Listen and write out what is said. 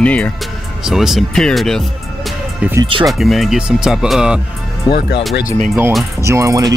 So it's imperative if you trucking, man, get some type of workout regimen going. Join one of these.